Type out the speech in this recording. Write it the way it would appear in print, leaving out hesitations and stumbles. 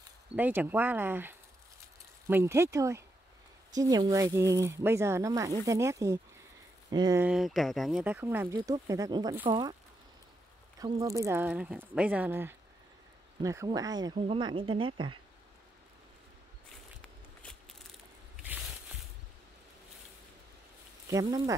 Đây chẳng qua là mình thích thôi. Chứ nhiều người thì bây giờ nó mạng internet thì kể cả người ta không làm YouTube người ta cũng vẫn có. Không có bây giờ là không có ai là không có mạng internet cả. Kém lắm bạn.